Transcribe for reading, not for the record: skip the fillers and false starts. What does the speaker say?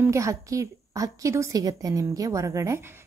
ನಿಮಗೆ ಅಕ್ಕಿದು ಸಿಗುತ್ತೆ ನಿಮಗೆ ಹೊರಗಡೆ.